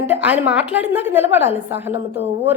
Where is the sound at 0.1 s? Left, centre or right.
Centre.